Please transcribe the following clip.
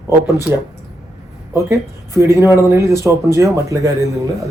Open ചെയ്യാം. Okay, ഫീഡിങ്ങിന് വേണമെന്നുണ്ടെങ്കിൽ just open ചെയ്യാം. മറ്റുള്ള കാര്യം നിങ്ങൾ.